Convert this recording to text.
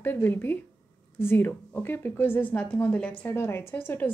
Will be 0, okay, because there's nothing on the left side or right side, so it is